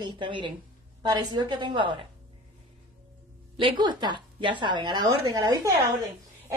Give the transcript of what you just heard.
Miren, parecido al que tengo ahora. ¿Les gusta? Ya saben, a la orden, a la vista y a la orden.